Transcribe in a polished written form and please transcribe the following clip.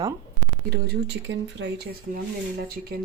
ఈరోజు chicken fry చేసుకుందాం. నేను ఇలా చికెన్.